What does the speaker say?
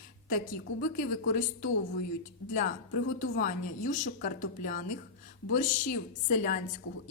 Такі кубики використовують для приготування юшок картопляних, борщів селянського.